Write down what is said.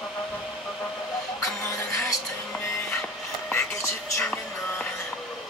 Come on and hashtag me. 내게 집중해 넌.